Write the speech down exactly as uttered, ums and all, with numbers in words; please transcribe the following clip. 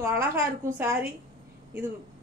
அழகாக இருக்கும் சாரீ இது.